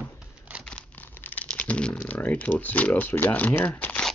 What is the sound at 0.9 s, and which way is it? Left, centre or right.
Crumpling, left.